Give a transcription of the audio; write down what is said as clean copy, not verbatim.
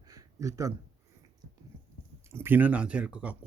일단 비는 안 셀 것 같고.